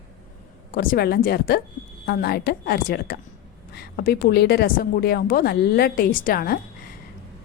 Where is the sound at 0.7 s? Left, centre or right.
Left.